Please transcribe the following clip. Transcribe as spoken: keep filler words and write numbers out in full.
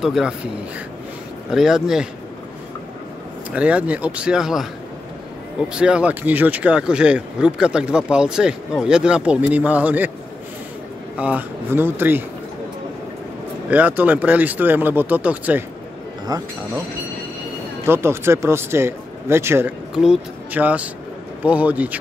Fotografiích. Riadne, riadne obsiahla, obsiahla knižočka, akože hrúbka tak dva palce, no jeden a pol minimálne. A vnútri, ja to len prelistujem, lebo toto chce, aha, áno, toto chce proste večer kľud, čas, pohodičku.